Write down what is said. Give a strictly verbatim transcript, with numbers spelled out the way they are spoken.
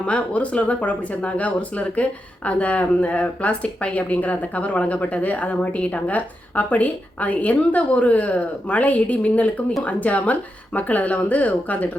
ஒரு சிலர் தான் குடை பிடிச்சிருந்தாங்க. ஒரு சிலருக்கு அந்த பிளாஸ்டிக் பை அப்படிங்கிற அந்த கவர் வழங்கப்பட்டது, அதை மாட்டிக்கிட்டாங்க. அப்படி எந்த ஒரு மழை இடி மின்னலுக்கும் அஞ்சாமல் மக்கள் அதில் வந்து உட்கார்ந்துட்டு.